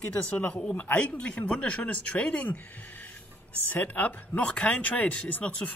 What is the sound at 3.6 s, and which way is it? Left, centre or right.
Speech, left.